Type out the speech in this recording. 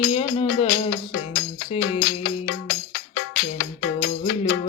దర్శించిరి. ఎంతో విలువ.